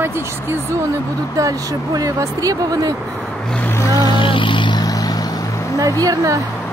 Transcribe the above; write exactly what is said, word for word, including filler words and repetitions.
Климатические зоны будут дальше более востребованы. Наверное,